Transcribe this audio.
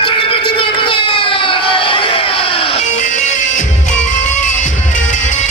Ganpati Bappa!